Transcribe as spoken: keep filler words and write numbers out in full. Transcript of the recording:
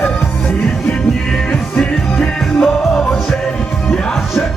Скільки днів і скільки ночей я.